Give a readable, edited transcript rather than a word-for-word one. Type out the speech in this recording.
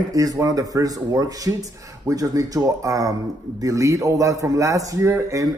Is one of the first worksheets. We just need to delete all that from last year and